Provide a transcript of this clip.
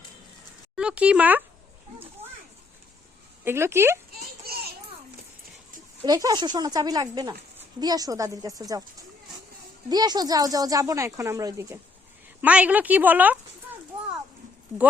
এগুলো কি মা? এগুলো কি? রেখে আসো সোনা, চাবি লাগবে না, দিয়ে আসো দাদির কাছে, যাও দিয়ে আসো, যাও যাও, যাবো না এখন আমরা ওইদিকে। মা এগুলো কি বলো?